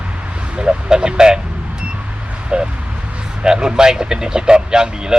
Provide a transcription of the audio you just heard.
นะครับตัดสิแปลง เปิด นะรุ่นใหม่จะเป็นดิจิตอลอย่างดีเลย